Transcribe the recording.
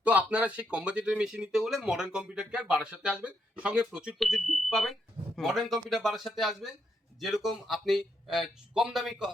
তো আপনারা সেই কম বাজেটের মেশিন নিতে হলে modern computer care বারাসাতে আসবেন, সঙ্গে প্রচুর প্রচুর গিফট পাবেন। মডার্ন কম্পিউটার বারাসাতে আসবেন, যেরকম আপনি কম দামি।